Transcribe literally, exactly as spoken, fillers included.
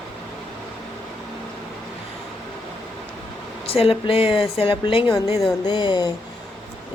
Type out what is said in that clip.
சில பிள்ளை சில பிள்ளைங்க வந்து இதை வந்து.